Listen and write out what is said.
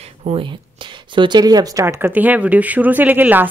हुए हैं। सो चलिए अब स्टार्ट करते हैं। वीडियो शुरू से लेकर लास्ट।